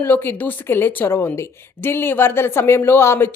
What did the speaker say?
లోకి దూసుకెళ్లే చొరవ ఉంది. ఢిల్లీ వరదల సమయంలో ఆమె